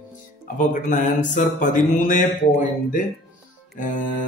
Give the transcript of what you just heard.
അപ്പോൾ കിട്ടുന്ന ആൻസർ 13.